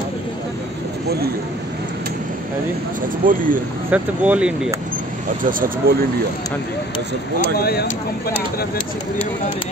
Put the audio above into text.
सच बोलिए। है जी, सच बोलिए। सच बोल इंडिया। अच्छा, सच बोल इंडिया। हाँ जी। तो सच बोला। भाई हम कंपनी की तरफ से अच्छी पूरी बना रहे हैं।